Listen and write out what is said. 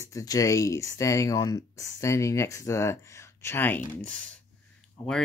Mr. G standing next to the chains. Where